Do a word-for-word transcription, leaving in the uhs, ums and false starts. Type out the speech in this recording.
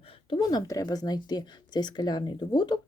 Тому нам треба знайти цей скалярний добуток.